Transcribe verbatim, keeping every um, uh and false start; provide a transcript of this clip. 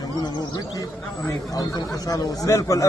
جنګونه نور ورک کړي او تل خوشحاله اوسئ. بالکل.